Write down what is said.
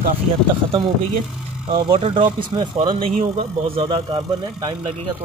काफ़ी हद तक ख़त्म हो गई है। वाटर ड्रॉप इसमें फ़ौरन नहीं होगा, बहुत ज़्यादा कार्बन है, टाइम लगेगा।